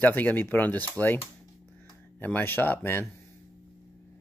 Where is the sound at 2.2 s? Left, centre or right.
Left.